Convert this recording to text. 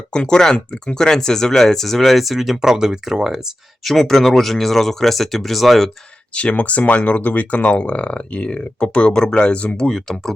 Конкуренція з'являється, людям правда відкривається. Чому при народженні зразу хрестять, обрізають, чи максимально родовий канал і попи обробляють, зомбують, там.